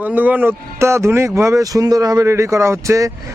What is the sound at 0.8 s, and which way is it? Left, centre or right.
Speech, right.